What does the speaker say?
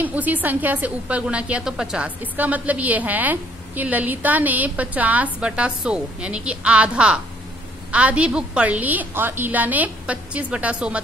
उसी संख्या से ऊपर गुणा किया तो 50। इसका मतलब ये है कि ललिता ने 50/100 यानी कि आधी बुक पढ़ ली और ईला ने 25/100।